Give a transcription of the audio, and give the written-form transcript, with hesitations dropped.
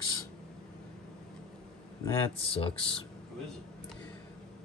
That sucks. Who is it?